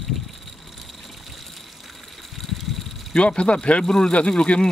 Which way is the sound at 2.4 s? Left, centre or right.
Centre.